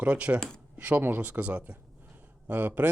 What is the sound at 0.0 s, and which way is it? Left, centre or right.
Speech, right.